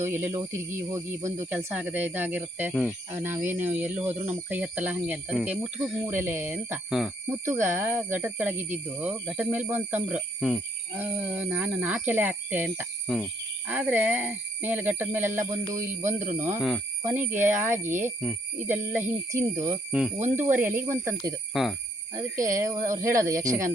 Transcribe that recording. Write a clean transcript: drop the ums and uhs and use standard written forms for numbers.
ಎಲ್ಲೆಲ್ಲೋ ತಿರುಗಿ ಹೋಗಿ ಬಂದು ಕೆಲಸ ಆಗದೆ ಇದಾಗಿರುತ್ತೆ. ನಾವೇನು ಎಲ್ಲಿ ಹೋದ್ರು ನಮ್ ಕೈ ಹತ್ತಲ್ಲ ಹಂಗೆ ಅಂತ. ಅದಕ್ಕೆ ಮುತ್ತುಗ್ ಮೂರೆಲೆ ಅಂತ. ಮುತ್ತುಗ ಘಟದ ಕೆಳಗಿದ್ದಿದ್ದು ಘಟದ ಮೇಲೆ ಬಂತಂಬ್ರು. ನಾನು ನಾಲ್ಕೆಲೆ ಹಾಕ್ತೆ ಅಂತ. ಆದ್ರೆ ಮೇಲೆ ಘಟ್ಟದ ಮೇಲೆಲ್ಲ ಬಂದು ಇಲ್ಲಿ ಬಂದ್ರು ಕೊನೆಗೆ ಆಗಿ ಇದೆಲ್ಲ ಹಿಂಗ್ ತಿಂದು 1.5 ಎಲೆಗೆ ಬಂತಂತಿದು. ಅದಕ್ಕೆ ಅವ್ರು ಹೇಳೋದು ಯಕ್ಷಗಾನ.